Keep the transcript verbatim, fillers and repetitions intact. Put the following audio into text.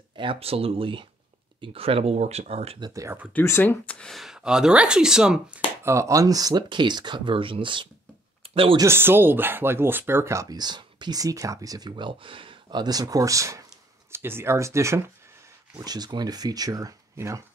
Absolutely incredible works of art that they are producing. Uh, there are actually some uh, unslipcased versions that were just sold, like little spare copies, P C copies, if you will. Uh, this, of course, is the artist edition, which is going to feature, you know,